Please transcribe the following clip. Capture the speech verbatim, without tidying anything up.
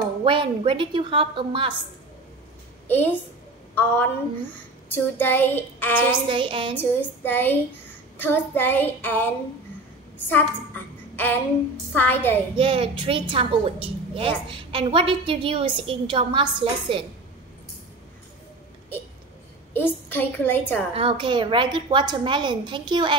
When? When did you have a math? It's on Mm. Tuesday and Tuesday and Tuesday, Thursday and Saturday and Friday. Yeah, three times a week. Yes. Yeah. And what did you use in your math lesson? It's calculator. Okay, very good, watermelon. Thank you.